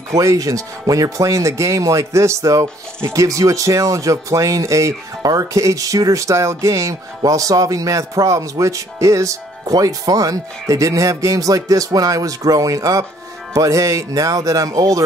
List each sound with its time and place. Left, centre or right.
0.1 s speech: right